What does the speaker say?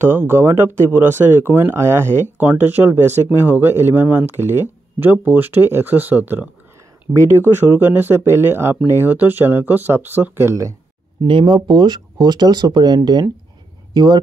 तो government of Tripura से recruitment आया है, कॉन्ट्रेक्चुअल बेसिक में होगा 11 मंथ के लिए, जो पोस्ट है 117। वीडियो को शुरू करने से पहले आप नहीं हो तो चैनल को सब्सक्राइब कर लें। Name of post hostel superintendent, UR।